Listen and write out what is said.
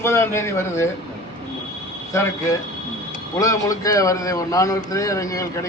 9ஆம் தேதி வருது சரக்கு, உலகம் முழுக்க வருது. ஒரு 400 திரையரங்குகள்.